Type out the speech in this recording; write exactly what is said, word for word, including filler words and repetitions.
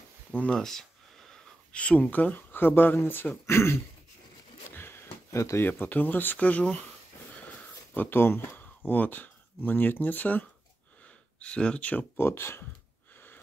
У нас сумка хабарница. Это я потом расскажу. Потом вот монетница. Серчерпот.